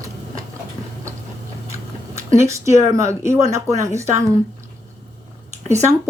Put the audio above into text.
Next year, mag-iwan ako ng isang.